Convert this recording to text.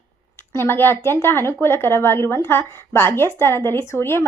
ನಿಮಗೆ ಅತ್ಯಂತ ಅನುಕೂಲಕರವಾಗಿರುವಂತಹ ಭಾಗ್ಯಸ್ಥಾನದಲ್ಲಿ ಸೂರ್ಯ.